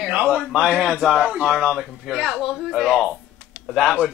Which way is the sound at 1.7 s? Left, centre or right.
Centre.